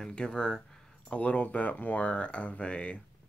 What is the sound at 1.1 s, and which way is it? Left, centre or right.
Speech, left.